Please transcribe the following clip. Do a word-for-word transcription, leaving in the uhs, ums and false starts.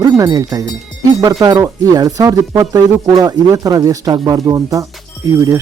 ನಾನು ಹೇಳ್ತಾ ಇದ್ದೀನಿ. ಈಗ ಬರ್ತಾ ಇರೋ ಈ ಎರಡ್ ಸಾವಿರದ ಇಪ್ಪತ್ತೈದು ಕೂಡ ಇದೇ ಥರ ವೇಸ್ಟ್ ಆಗಬಾರ್ದು ಅಂತ ಈ ವಿಡಿಯೋ.